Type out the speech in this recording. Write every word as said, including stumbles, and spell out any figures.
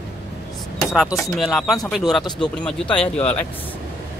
seratus sembilan puluh delapan sampai dua ratus dua puluh lima juta ya di O L X.